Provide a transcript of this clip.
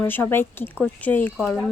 সবাই কি করছো এই গরমে?